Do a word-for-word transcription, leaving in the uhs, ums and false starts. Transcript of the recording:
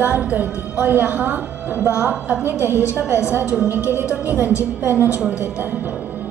दान कर दी। और यहाँ बाप अपने दहेज का पैसा जोड़ने के लिए तो अपनी गंजी भी पहनना छोड़ देता है।